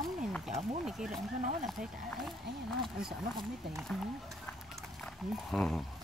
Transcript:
Này là chợ búa này kia rồi em có nói là phải trả ấy ấy nó, em sợ nó không lấy tiền nữa. Ừ.